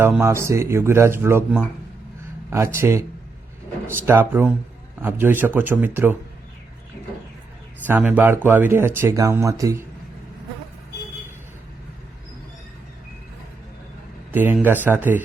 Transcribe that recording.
આવશે યોગીરાજ બ્લોગમાં. આ છે સ્ટાફ રૂમ, આપ જોઈ શકો છો મિત્રો. સામે બાળકો આવી રહ્યા છે ગામમાંથી તિરંગા સાથે.